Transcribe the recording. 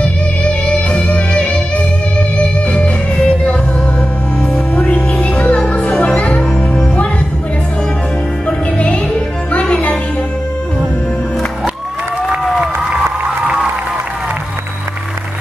Porque de toda cosa guardada, guarda tu corazón, porque de él mana la vida.